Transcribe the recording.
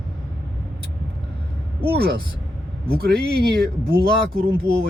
Ужас! В Україні була корумпованість.